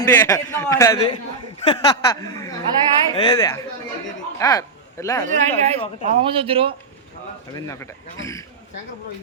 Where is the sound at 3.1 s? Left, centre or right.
Centre.